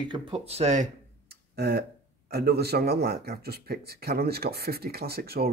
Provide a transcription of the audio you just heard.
You can put, say, another song on, like I've just picked Canon. It's got 50 classics.